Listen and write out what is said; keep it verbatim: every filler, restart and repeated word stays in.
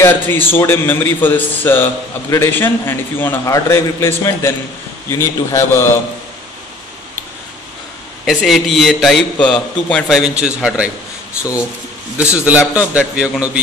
R three SODIMM memory for this uh, upgradation, and if you want a hard drive replacement, then you need to have a S A T A type uh, two point five inches hard drive. So this is the laptop that we are going to be